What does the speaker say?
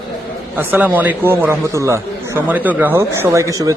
আসসালামু আলাইকুম রহমতুল্লাহ। সম্মানিত গ্রাহক, সবাইকে শুভেচ্ছা।